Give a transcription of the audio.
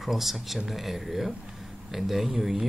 Cross-sectional area, and then you